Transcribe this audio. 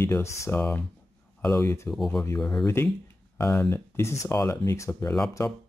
Just allow you to overview of everything. And this is all that makes up your laptop.